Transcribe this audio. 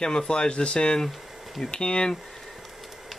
Camouflage this in, you can.